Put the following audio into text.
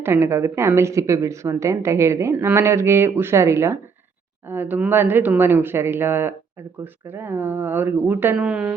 ತಣ್ಣಗಾಗುತ್ತೆ, ಆಮೇಲೆ ಸಿಪ್ಪೆ ಬಿಡಿಸುವಂತೆ ಅಂತ ಹೇಳಿದೆ. ನಮ್ಮನೆಯವ್ರಿಗೆ ಹುಷಾರಿಲ್ಲ, ತುಂಬ ಅಂದರೆ ತುಂಬಾ ಹುಷಾರಿಲ್ಲ. ಅದಕ್ಕೋಸ್ಕರ ಅವ್ರಿಗೆ ಊಟನೂ.